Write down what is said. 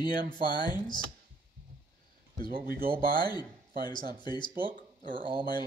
DMFinds is what we go by. You can find us on Facebook, or all my